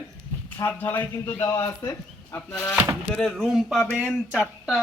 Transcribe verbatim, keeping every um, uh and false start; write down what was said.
ছাদ ঢালাই কিন্তু দেওয়া আছে। আপনারা ভিতরে রুম পাবেন চারটা।